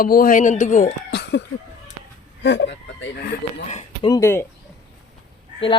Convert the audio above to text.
Buhay ng dugo. Ba't patay ng dugo mo? Hindi.